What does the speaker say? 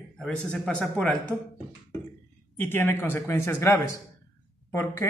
A veces se pasa por alto y tiene consecuencias graves, porque